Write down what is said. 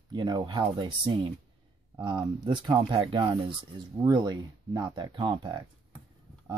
you know, how they seem. This compact gun is really not that compact.